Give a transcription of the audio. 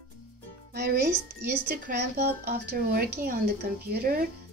My wrist used to cramp up after working on the computer.